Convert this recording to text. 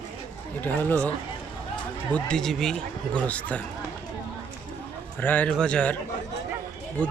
এটা হলো বুদ্ধিজীবী গোরস্থান, রায়ের বাজার।